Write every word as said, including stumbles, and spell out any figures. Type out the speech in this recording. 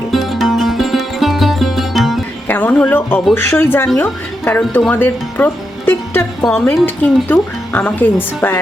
কেমন হলো অবশ্যই জানিও, কারণ তোমাদের প্রত্যেকটা কমেন্ট কিন্তু আমাকে ইন্সপায়ার।